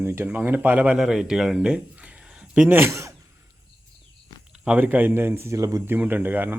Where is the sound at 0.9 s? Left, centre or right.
Centre.